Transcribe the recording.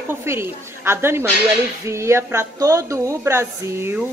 Conferir. A Dani Manu, ela envia para todo o Brasil.